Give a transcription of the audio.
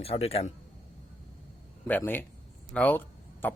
เข้าด้วยกัน แบบนี้ แล้วต่อ